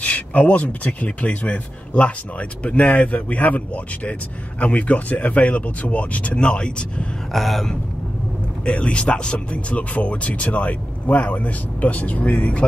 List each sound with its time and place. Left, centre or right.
0.0 s speech: left
7.3 s a sound: centre
8.6 s speech: left